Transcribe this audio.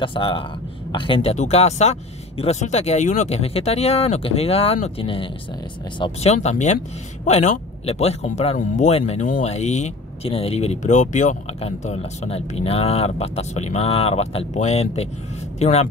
A gente a tu casa y resulta que hay uno que es vegetariano, que es vegano, tiene esa opción también. Bueno, le podés comprar un buen menú ahí, tiene delivery propio, acá en toda la zona del Pinar, basta Solimar, basta el Puente, tiene una